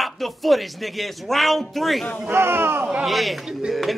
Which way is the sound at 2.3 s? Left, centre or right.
Right.